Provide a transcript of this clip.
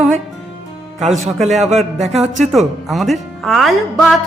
হয়। কাল সকালে আবার দেখা হচ্ছে তো আমাদের? আলবাত।